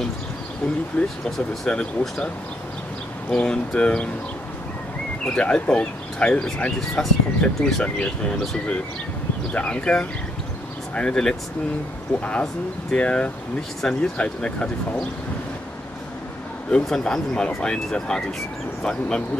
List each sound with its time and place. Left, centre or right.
1.6 s speech: centre
5.2 s speech: centre
16.7 s speech: centre